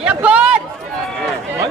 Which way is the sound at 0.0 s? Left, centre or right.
Centre.